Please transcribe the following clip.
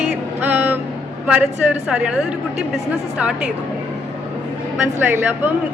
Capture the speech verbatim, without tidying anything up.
ആ, വരച്ച ഒരു സാരിയാണ്. അതായത് ഒരു കുട്ടി ബിസിനസ് സ്റ്റാർട്ട് ചെയ്തു, മനസ്സിലായില്ലേ? അപ്പം.